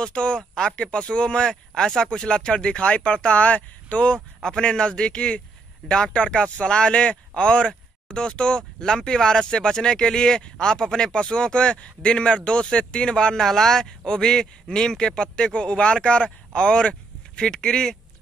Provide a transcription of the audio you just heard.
दोस्तों, आपके पशुओं में ऐसा कुछ लक्षण दिखाई पड़ता है तो अपने नज़दीकी डॉक्टर का सलाह लें। और दोस्तों, लंपी वायरस से बचने के लिए आप अपने पशुओं को दिन में 2 से 3 बार नहलाएं, वो भी नीम के पत्ते को उबालकर और फिटकरी।